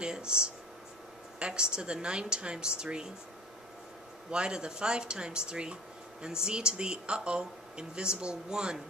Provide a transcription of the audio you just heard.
Is x to the 9 times 3, y to the 5 times 3, and z to the, uh-oh, invisible 1.